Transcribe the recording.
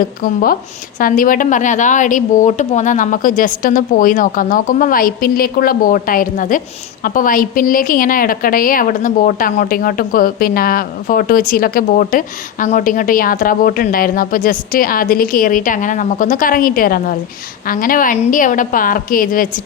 എടുക്കുമ്പോൾ സന്ദീപേട്ടൻ പറഞ്ഞു, അതാ എടി ബോട്ട് പോകുന്നാൽ നമുക്ക് ജസ്റ്റ് ഒന്ന് പോയി നോക്കാം. നോക്കുമ്പോൾ വൈപ്പിനിലേക്കുള്ള ബോട്ടായിരുന്നത്. അപ്പോൾ വൈപ്പിനിലേക്ക് ഇങ്ങനെ ഇടയ്ക്കിടെ അവിടുന്ന് ബോട്ട് അങ്ങോട്ടും ഇങ്ങോട്ടും പിന്നെ ഫോർട്ട് കൊച്ചിയിലൊക്കെ ബോട്ട് അങ്ങോട്ടും ഇങ്ങോട്ടും യാത്രാ ബോട്ട് ഉണ്ടായിരുന്നു. അപ്പോൾ ജസ്റ്റ് അതിൽ കയറിയിട്ട് അങ്ങനെ നമുക്കൊന്ന് കറങ്ങിയിട്ട് വരാമെന്ന് പറഞ്ഞു. അങ്ങനെ വണ്ടി അവിടെ പാർക്ക് ചെയ്ത് വെച്ചിട്ട്.